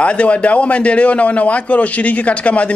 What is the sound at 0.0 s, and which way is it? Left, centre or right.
A man's voice, left.